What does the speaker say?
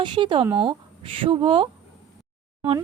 80তম শুভ।